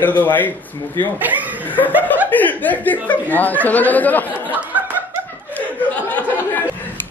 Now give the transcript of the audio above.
दो भाई स्मोकी हूँ। देख देख। हाँ चलो चलो चलो।